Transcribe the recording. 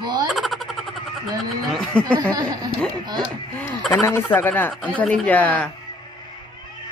Ball? Kanang isa kana, unsa ni siya?